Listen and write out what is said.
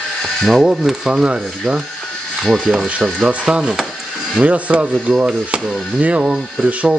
Налобный фонарик, да? Вот я его сейчас достану. Но я сразу говорю, что мне он пришел.